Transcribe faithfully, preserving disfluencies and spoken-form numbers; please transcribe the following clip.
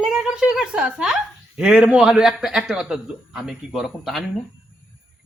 লেগে এরকম শুরু করছস? হ্যাঁ। হের মো হলো একটা একটা কথা, আমি কি গরম তা আনি না?